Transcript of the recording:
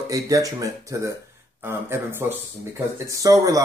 A detriment to the ebb and flow system because it's so reliable.